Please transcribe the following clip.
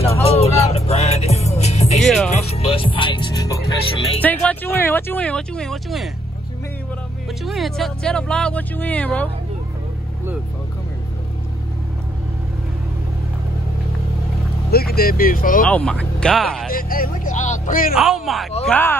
A whole lot of grinding. They say pressure bust pipes, but pressure make. Think what you in? What you in? What you in? What you in? What you mean? What I mean? What you in? Tell the vlog what you in, bro. Look, bro. Come here, bro. Look at that bitch, bro. Oh my God. Hey, look at all three of them. Oh my God.